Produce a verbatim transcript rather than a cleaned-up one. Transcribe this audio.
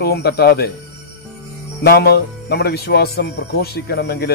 തട്ടാതെ നാം നമ്മുടെ വിശ്വാസം പ്രഘോഷിക്കണമെങ്കിൽ.